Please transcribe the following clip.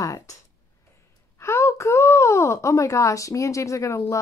How cool! Oh my gosh, me and James are gonna love.